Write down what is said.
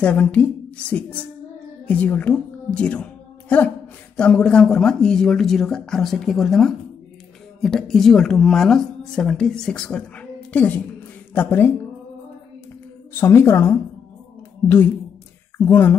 76 is equal to 0 ହେଲା। ତ ଆମେ ଗୋଟେ କାମ କର୍ମା, is equal to 0କେ ଆର ସାଇଡ଼୍କେ କରିଦେମା, ଏଟା is equal to minus 76 କରିଦେମା, ଠିକ୍ ଅଛି। ତାପରେ ସମୀକରଣ 2 ଗୁଣନ।